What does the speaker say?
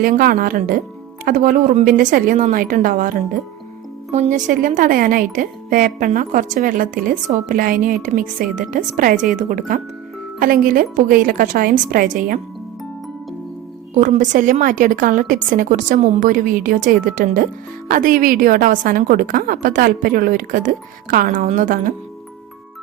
കാണാറുണ്ട്. അതുപോലെ ഉറുമ്പിന്റെ ശല്യം നന്നായിട്ടുണ്ടാവാറുണ്ട്. മുഞ്ഞശല്യം തടയാനായിട്ട് വേപ്പെണ്ണ കുറച്ച് വെള്ളത്തിൽ സോപ്പ് ലായനിയായിട്ട് മിക്സ് ചെയ്തിട്ട് സ്പ്രേ ചെയ്ത് കൊടുക്കാം. അല്ലെങ്കിൽ പുകയില കഷായം സ്പ്രേ ചെയ്യാം. ഉറുമ്പ് ശല്യം മാറ്റിയെടുക്കാനുള്ള ടിപ്സിനെ കുറിച്ച് മുമ്പ് ഒരു വീഡിയോ ചെയ്തിട്ടുണ്ട്. അത് ഈ വീഡിയോയുടെ അവസാനം കൊടുക്കാം. അപ്പോൾ താല്പര്യമുള്ളവർക്കത് കാണാവുന്നതാണ്.